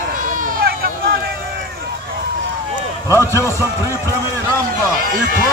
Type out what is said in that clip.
Pratio sam pripreme i Ramba i.